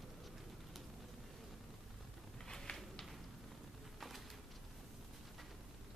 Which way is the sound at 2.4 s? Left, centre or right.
Centre.